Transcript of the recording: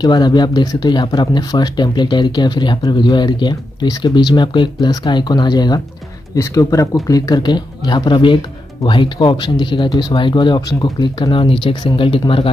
के बाद अभी आप देख सकते हो यहाँ पर आपने first template add किया, फिर यहाँ पर वीडियो ऐड किया। तो इसके बीच में आपको एक प्लस का आइकॉन आ जाएगा, इसके ऊपर आपको क्लिक करके यहाँ पर अभी एक वाइट का ऑप्शन दिखेगा, तो इस वाइट वाले ऑप्शन को क्लिक करना और नीचे एक single tick mark.